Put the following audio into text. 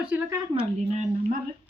मावशीला का हाक मारली नाही अण्णा? मार.